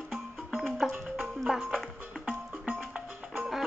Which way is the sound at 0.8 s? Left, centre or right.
Centre.